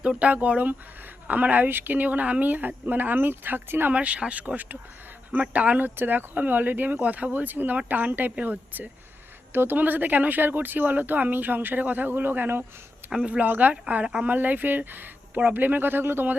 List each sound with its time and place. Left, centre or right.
0.0 s speech: centre; by 3.9 s right
3.9 s speech: centre
9.5 s speech: right
13.0 s a sound: right
13.4 s speech: right
14.3 s speech: right